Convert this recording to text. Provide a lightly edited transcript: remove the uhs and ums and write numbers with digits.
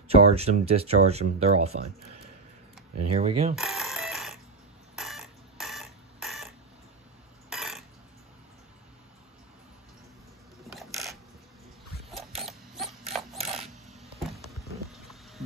Charged them, discharged them, they're all fine. And here we go.